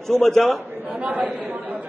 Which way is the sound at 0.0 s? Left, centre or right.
Centre.